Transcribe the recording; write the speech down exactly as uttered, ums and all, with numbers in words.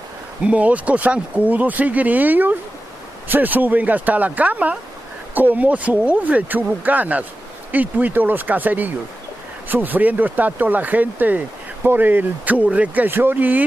Moscos, zancudos y grillos se suben hasta la cama. Cómo sufre Churrucanas y tuito los caseríos. Sufriendo está toda la gente por el churre que se orina.